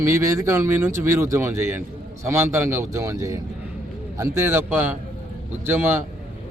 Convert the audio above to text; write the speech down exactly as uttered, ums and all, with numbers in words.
మీ వేదిక మీ నుంచి మీరు ఉద్యమం చేయండి, సమాంతరంగా ఉద్యమం చేయండి, అంతే తప్ప ఉద్యమ.